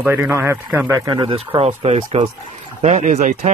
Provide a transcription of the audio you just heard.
They do not have to come back under this crawl space because that is a